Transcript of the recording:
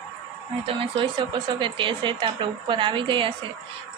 અને તમે જોઈ શકો છો કે તે છે તો આપણે ઉપર આવી ગયા છે.